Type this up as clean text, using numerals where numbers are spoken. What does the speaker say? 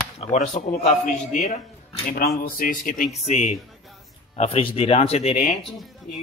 Agora é só colocar a frigideira. Lembrando vocês que tem que ser a frigideira antiaderente e